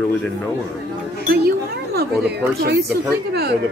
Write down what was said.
Really didn't know her. But you are in love with her. That's all you still think about her.